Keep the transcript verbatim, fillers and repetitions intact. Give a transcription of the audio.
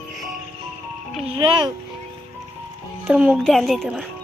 তোর মুখ ধ্যান যেত না।